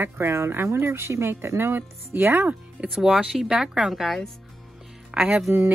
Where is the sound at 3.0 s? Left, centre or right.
Centre.